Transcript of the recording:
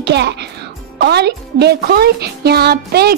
है। और देखो यहाँ पे।